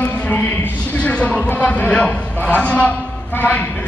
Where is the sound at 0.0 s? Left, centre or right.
Left.